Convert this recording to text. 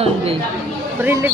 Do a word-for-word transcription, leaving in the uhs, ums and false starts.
Really.